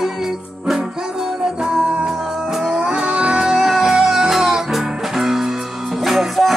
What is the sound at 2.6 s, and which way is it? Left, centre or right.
Music, centre.